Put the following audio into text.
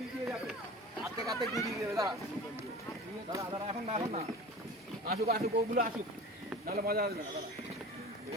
দিয়ে যাবে, আর্ধেক আর্ধেক দিয়ে দিয়ে যাবে। দাঁড়া দাঁড়া দাঁড়া, এখন না, এখন না, আসুক আসুক, ওগুলো আসুক, নাহলে মজা আসবে না। দাঁড়া।